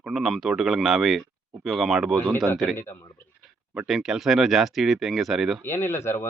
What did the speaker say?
ನಮ್ಮ ತೋಟಗಳಿಗೆ ನಾವೇ ಉಪಯೋಗ ಮಾಡ್ಬೋದು ಅಂತ ಅಂತೀರಿ. ಖಂಡಿತ ಮಾಡ್ಬೋದು. ಬಟ್ ಏನು ಕೆಲಸ ಏನಾದ್ರು ಜಾಸ್ತಿ ಹಿಡಿಯುತ್ತೆ ಹೆಂಗೆ ಸರ್ ಇದು? ಏನಿಲ್ಲ ಸರ್.